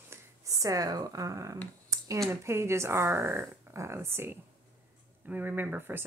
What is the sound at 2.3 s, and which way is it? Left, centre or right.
Speech, right.